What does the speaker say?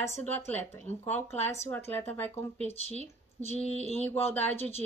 Classe do atleta, em qual classe o atleta vai competir em igualdade de